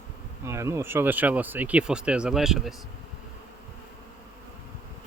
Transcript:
Ну, що лишилося, які фости залишились.